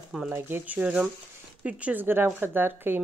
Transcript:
Yapımına geçiyorum. 300 gram kadar kıyma.